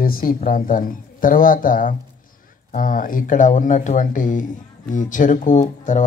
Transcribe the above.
చేసి ఈ ప్రాంతాన్ని తర్వాత ఇక్కడ ఉన్నటువంటి ఈ చెరుకు తర్వాత.